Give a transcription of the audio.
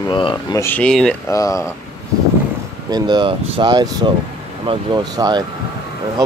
Machine in the side, so I'm about to go inside and hope.